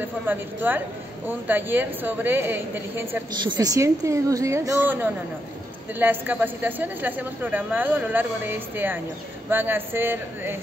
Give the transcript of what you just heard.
De forma virtual un taller sobre inteligencia artificial. ¿Suficiente 2 días? No, no, no, no. Las capacitaciones las hemos programado a lo largo de este año. Van a ser